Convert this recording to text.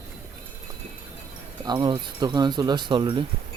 আমরা হচ্ছে দোকানে চলে আসছি অলরেডি।